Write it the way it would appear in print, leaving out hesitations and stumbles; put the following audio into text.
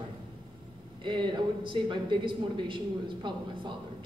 And I would say my biggest motivation was probably my father.